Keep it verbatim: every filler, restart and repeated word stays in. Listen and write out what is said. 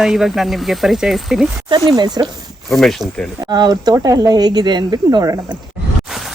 ಇವಾಗ ನಾನು ನಿಮಗೆ ಪರಿಚಯಿಸ್ತೀನಿ. ಸರ್, ನಿಮ್ಮ ಹೆಸರು? ರಮೇಶ್ ಅಂತೇಳಿ. ಅವ್ರ ತೋಟ ಎಲ್ಲ ಹೇಗಿದೆ ಅಂದ್ಬಿಟ್ಟು ನೋಡೋಣ ಬನ್ನಿ.